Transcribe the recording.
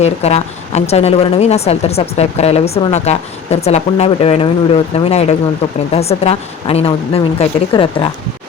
Share करा आणि चॅनलवर नवीन असाल तर सबस्क्राईब करायला विसरू नका. तर चला, पुन्हा भेटूया नवीन व्हिडिओत नवीन आयडिया घेऊन. तोपर्यंत हसत राहा आणि नवीन काहीतरी करत राहा.